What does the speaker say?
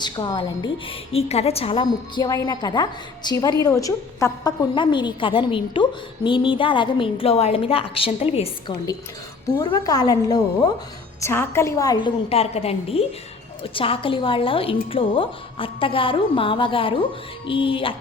నేర్చుకోవాలండి. ఈ కథ చాలా ముఖ్యమైన కథ. చివరి రోజు తప్పకుండా మీరు ఈ కథను వింటూ మీ మీద అలాగే మీ ఇంట్లో వాళ్ళ మీద అక్షంతలు వేసుకోండి. పూర్వకాలంలో చాకలి వాళ్ళు ఉంటారు కదండి. చాకలి వాళ్ళ ఇంట్లో అత్తగారు మామగారు ఈ